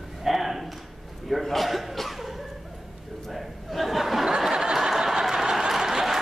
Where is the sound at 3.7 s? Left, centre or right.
Centre.